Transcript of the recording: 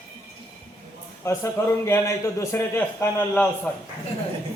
असं करून घ्या, नाही तर दुसऱ्याच्या कानाला लावसाल.